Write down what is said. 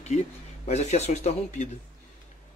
Aqui, mas a fiação está rompida.